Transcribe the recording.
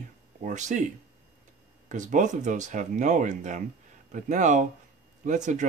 or C, because both of those have no in them. But now let's address